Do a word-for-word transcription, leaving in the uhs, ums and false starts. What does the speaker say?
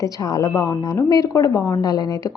చాలా బాగున్నాను. మీరు కూడా బాగుండాలని అయితే.